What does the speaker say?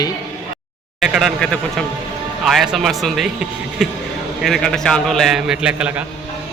ఎక్కడానికైతే కొంచెం ఆయాసం వస్తుంది, ఎందుకంటే చాలా రోజులు మెట్లు ఎక్కలేక.